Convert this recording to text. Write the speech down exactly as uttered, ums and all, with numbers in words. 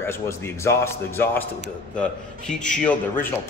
As was the exhaust, the exhaust, the, the heat shield, the original.